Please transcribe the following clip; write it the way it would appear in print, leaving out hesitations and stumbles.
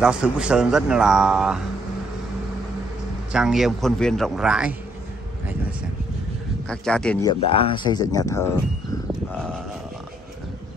Giáo xứ Bút Sơn rất là trang nghiêm, khuôn viên rộng rãi. Đây, chúng ta xem. Các cha tiền nhiệm đã xây dựng nhà thờ.